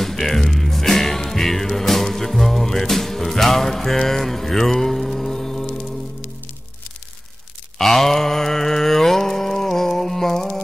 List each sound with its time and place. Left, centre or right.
0.0 s music: centre
7.8 s mantra: centre